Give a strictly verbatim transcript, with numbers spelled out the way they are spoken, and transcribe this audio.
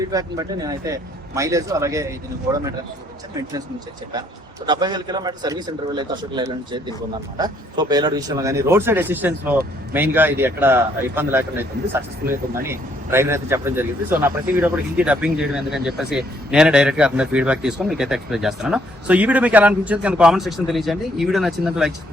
Feedback బట్టి నేనైతే mileage అలాగే దీని ఓడోమీటర్ చూపించాను, మెయింటెనెన్స్ గురించి చెప్పాను. సో డెబ్బై వేల kilometre service interval అయితే అశోక్ లేలాండ్ నుంచి దీనికి ఉందన్నమాట. సో పేలోడ్ విషయంలో కానీ, road side assistance లో మెయిన్ గా ఇది ఎక్కడ ఇబ్బంది లేకుండా అవుతుంది, సక్సెస్ఫుల్ అవుతుందని డ్రైవర్ అయితే చెప్పడం జరిగింది. సో నా ప్రతి వీడియో కూడా హిందీ డబ్బింగ్ చేయడం ఎందుకని చెప్పేసి నేనే డైరెక్ట్ గా అతని ఫీడ్బ్యాక్ తీసుకొని మీకు అయితే ఎక్స్ప్లెయిన్ చేస్తున్నాను. సో ఈ వీడియో మీకు ఎలా అనిపించింది కింద కామెంట్ సెక్షన్ తెలియజేయండి. ఈ వీడియో నచ్చిందంటే లైక్.